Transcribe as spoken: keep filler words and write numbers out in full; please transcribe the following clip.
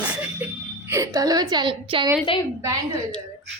তাহলে ওই চ্যানেলটাই ব্যান্ড হয়ে যাবে।